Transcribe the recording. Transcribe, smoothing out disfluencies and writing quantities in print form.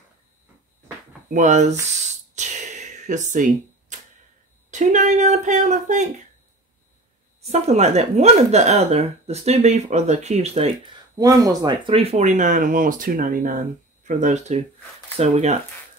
was, let's see, $2.99 a pound, I think. Something like that. One of the other, the stewed beef or the cube steak, one was like $3.49 and one was $2.99 for those two. So we got